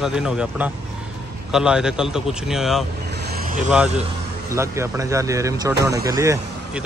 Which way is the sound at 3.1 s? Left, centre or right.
Right.